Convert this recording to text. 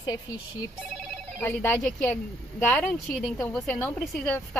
Esse é Fish Chips. A qualidade aqui é garantida, então você não precisa ficar